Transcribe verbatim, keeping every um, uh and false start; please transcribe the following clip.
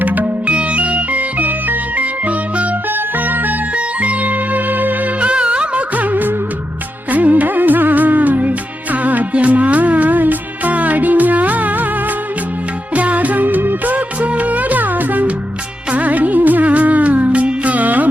ആ മുഖം കണ്ട നാൾ ആദ്യമായി പാടി ഞാൻ, രാഗം പൂക്കും രാഗം പാടി ഞാൻ. ആ.